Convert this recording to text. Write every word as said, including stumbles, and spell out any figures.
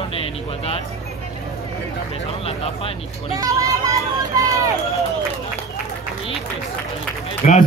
En igualdad, empezaron la etapa en, con igualdad. Y pues Gracias.